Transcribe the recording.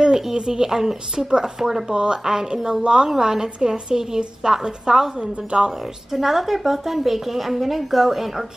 Really easy and super affordable, and in the long run it's gonna save you like thousands of dollars. So now that they're both done baking, I'm gonna go in or